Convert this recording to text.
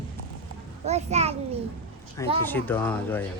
વરસાદની. અહીંથી સીધો, હા, જો એમ.